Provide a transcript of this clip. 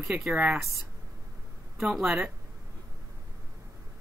Kick your ass. Don't let it.